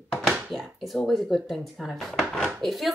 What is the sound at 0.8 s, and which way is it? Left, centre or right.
A woman's voice, centre.